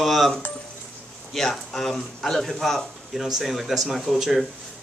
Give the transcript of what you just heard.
Yeah, I love hip hop. You know what I'm saying? Like, that's my culture.